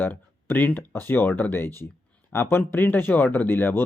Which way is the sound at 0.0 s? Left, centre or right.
Left.